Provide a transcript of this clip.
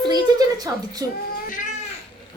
ശ്രീചേച്ചി എന്നെ ചതിച്ചു.